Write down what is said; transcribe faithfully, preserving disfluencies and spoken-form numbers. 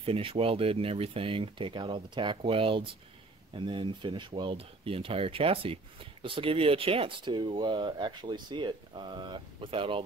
Finish welded and everything, take out all the tack welds, and then finish weld the entire chassis. This will give you a chance to uh, actually see it uh, without all